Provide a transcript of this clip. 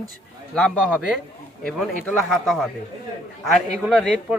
লম্বা হবে এবং এটা হলো হাতা হবে। আর এগুলো রেট।